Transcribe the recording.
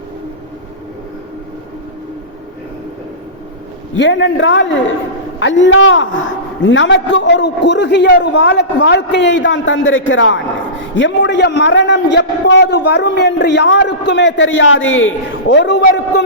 ஏனென்றால் அல்லாஹ் நமக்கு ஒரு குறுகிய ஒரு வாழ்க்கையை தான் தந்திருக்கிறான். எம்முடைய மரணம் எப்போது வரும் என்று யாருக்குமே தெரியாது, ஒருவருக்கும்.